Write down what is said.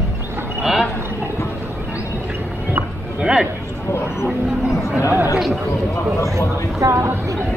Ha? Correct.